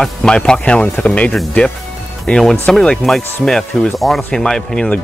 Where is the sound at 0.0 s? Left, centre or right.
Centre; by 1.3 s left.